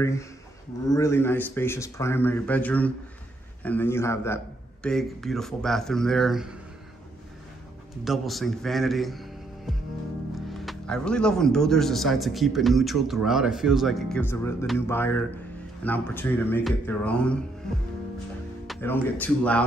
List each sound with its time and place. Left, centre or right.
0.0 s a man's voice: centre
8.0 s a man's voice: centre
18.7 s speech: centre